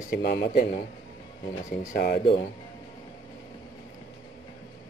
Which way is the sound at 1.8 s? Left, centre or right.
Left.